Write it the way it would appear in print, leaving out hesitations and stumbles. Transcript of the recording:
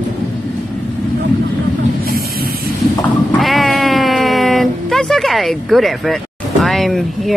And that's okay. Good effort. I'm here.